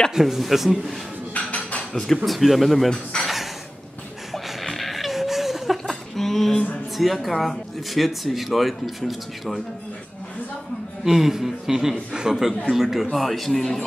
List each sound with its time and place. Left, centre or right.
0.1 s speech: centre
1.3 s a sound: left
2.2 s speech: centre
2.9 s speech: left
4.3 s a sound: centre
6.5 s speech: left
7.0 s speech: centre
11.1 s a man's voice: centre
12.6 s speech: centre